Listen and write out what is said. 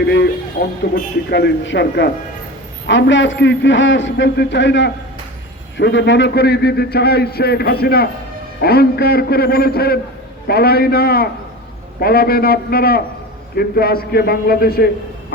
এই অন্তর্বর্তীকালীন সরকার। আমরা আজকে ইতিহাস বলতে চাই না, শুধু মনে করিয়ে দিতে চাই, শেখ হাসিনা অহংকার করে বলেছেন পালাই না, পালাবেন আপনারা, কিন্তু আজকে বাংলাদেশে।